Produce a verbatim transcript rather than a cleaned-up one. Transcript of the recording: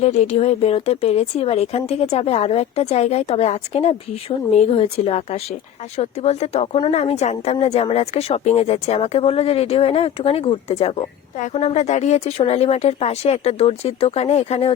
Ready হয়ে বেরোতে পেরেছি। এবার এখান থেকে যাবে আরো একটা জায়গায়। তবে আজকে না ভীষণ মেঘ হয়েছিল আকাশে। আর সত্যি বলতে তখনও না আমি জানতাম না যে আমরা আজকে শপিং এ যাচ্ছি। আমাকে বললো যে রেডি হয়ে না একটুখানি ঘুরতে যাব। তো এখন আমরা দাঁড়িয়ে আছি সোনালী মাঠের পাশে একটা দর্জির দোকানে। এখানে।